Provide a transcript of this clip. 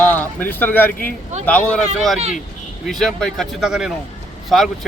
Minister గారికి, దామోదర గారికి ఈ విషయంపై ఖచ్చితంగా నేను సార్కు.